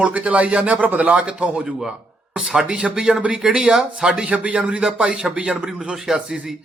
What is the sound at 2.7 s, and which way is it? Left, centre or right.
A man's voice, right.